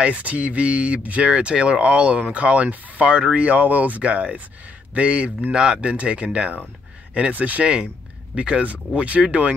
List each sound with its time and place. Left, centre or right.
0.0 s speech: right
5.5 s speech: centre